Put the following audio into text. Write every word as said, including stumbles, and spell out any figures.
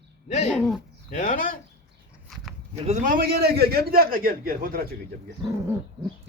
Ne? Ne ana? Kızma mı gerekiyor? Gel bir dakika gel gel fotoğraf çekeceğim gel.